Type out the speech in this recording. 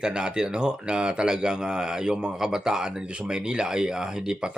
Natin ano ho, na talagang yung mga kabataan na dito sa Maynila ay hindi pa.